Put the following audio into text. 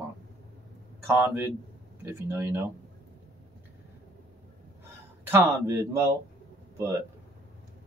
Convid, if you know, you know. Convid Mo, but.